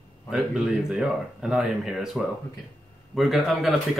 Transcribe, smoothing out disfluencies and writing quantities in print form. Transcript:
I believe they are, and I am here as well. Okay. I'm gonna pick